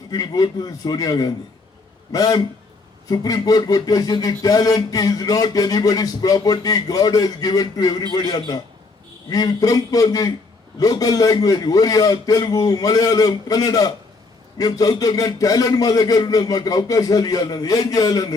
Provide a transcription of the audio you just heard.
Will go to Sonia Gandhi. Ma'am, Supreme Court కొట్టేసింది. Talent is not anybody's property, God has given to everybody అన్న. We come from the local language, Oriya, Telugu, Malayalam, Kannada. మేము చదువుతాం కానీ talent మా దగ్గర ఉన్నది, మాకు అవకాశాలు ఇవ్వాలని. ఏం చేయాలని?